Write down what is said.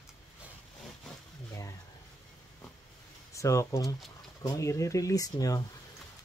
Ayan. So, kung i-release nyo,